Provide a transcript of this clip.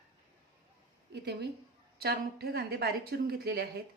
इथे मी 4 मोठे कांदे बारीक चिरून घेतलेले आहेत.